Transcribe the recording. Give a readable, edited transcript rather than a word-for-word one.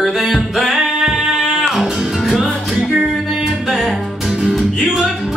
Than thou, countryer than thou. You wouldn't.